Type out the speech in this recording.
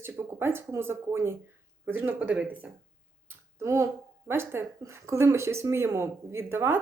Чи по купецькому законі, потрібно подивитися. Тому, бачите, коли ми щось вміємо віддавати,